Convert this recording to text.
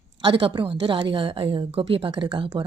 அதுக்கப்புறம் வந்து ராதிகா கோபியை பார்க்கறதுக்காக போகிறாங்க.